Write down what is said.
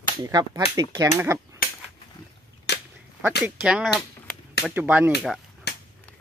นี่ครับพลาสติกแข็งนะครับ พลาสติกแข็งนะครับ ปัจจุบันนี้ก็